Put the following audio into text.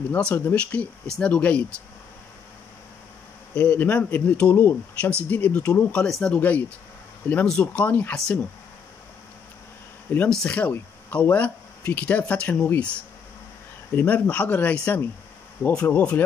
بن ناصر الدمشقي إسناده جيد. الإمام ابن طولون شمس الدين ابن طولون قال إسناده جيد. الإمام الزرقاني حسنه. الإمام السخاوي قواه في كتاب فتح المغيث. الإمام ابن حجر الهيثمي وهو في.